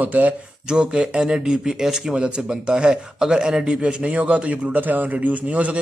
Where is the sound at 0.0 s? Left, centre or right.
Right.